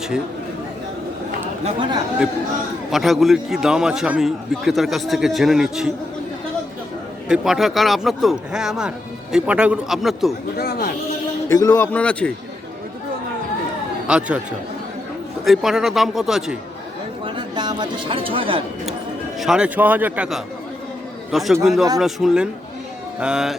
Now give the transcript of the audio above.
এই পাঁঠাগুলির কি দাম আছে আমি বিক্রেতার কাছ থেকে জেনে নিচ্ছি। এই পাঁঠা কার, আপনার তো? হ্যাঁ, আমার। এই পাঁঠাগুলো আপনার তো? ওটাও আমার। এগুলো আপনার আছে? আচ্ছা আচ্ছা। তো এই পাঁঠাটার দাম কত আছে? ওই পাঁঠার দাম আছে 6,500। 6,500 টাকা। দর্শকবৃন্দ, আপনারা শুনলেন।